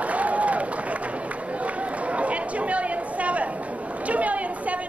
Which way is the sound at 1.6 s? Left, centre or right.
Right.